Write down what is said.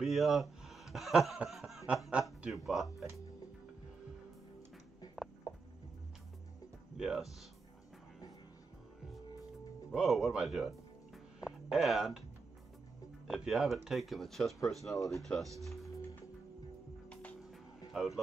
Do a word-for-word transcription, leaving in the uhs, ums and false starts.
Arabia, Dubai. Yes. Whoa, what am I doing? And if you haven't taken the chess personality test, I would love.